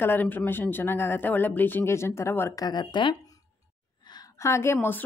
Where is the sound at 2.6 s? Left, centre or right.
Left.